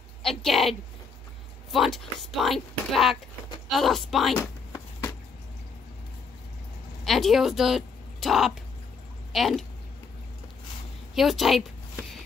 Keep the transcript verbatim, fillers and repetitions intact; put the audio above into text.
Again. Front, spine, back, other spine. And here's the top. And here's tape.